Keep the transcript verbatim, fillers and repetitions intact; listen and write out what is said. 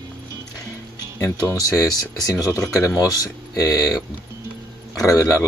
Entonces, si nosotros queremos eh, revelar